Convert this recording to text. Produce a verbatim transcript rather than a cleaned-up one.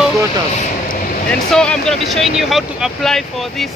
And so I'm gonna be showing you how to apply for this.